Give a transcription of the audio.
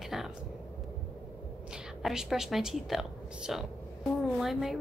Can have. I just brushed my teeth though, so. Oh, why am I